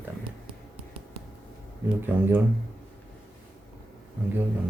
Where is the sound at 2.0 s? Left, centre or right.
Centre.